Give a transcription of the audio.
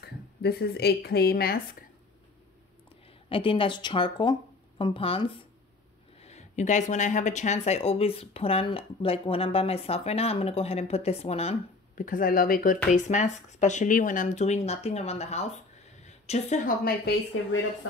This is a clay mask. I think that's charcoal from Pond's. You guys, when I have a chance, I always put on, like when I'm by myself right now, I'm going to go ahead and put this one on because I love a good face mask, especially when I'm doing nothing around the house, just to help my face get rid of some.